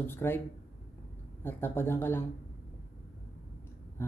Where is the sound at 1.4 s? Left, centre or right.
Centre.